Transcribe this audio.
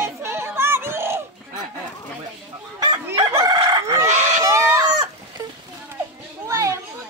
세 마리.